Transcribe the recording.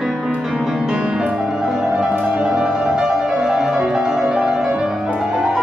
(no speech)